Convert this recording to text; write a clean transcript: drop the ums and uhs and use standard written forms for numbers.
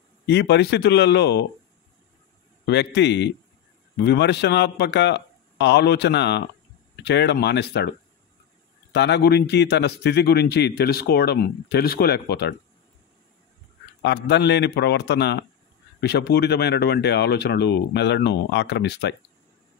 ఈ పరిస్థితులలో వ్యక్తి విమర్శనాత్మక ఆలోచన చేయడం మానేస్తాడు. తన గురించి, తన స్థితి గురించి తెలుసుకోలేకపోతాడు. అర్థం లేని ప్రవర్తన, విషపూరితమైనటువంటి ఆలోచనలు మెదడును ఆక్రమిస్తాయి.